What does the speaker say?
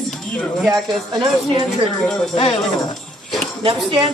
Yeah, because another stand trigger. Hey, look at that. Another stand.